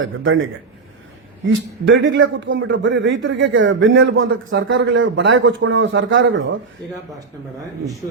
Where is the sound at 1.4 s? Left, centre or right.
Right.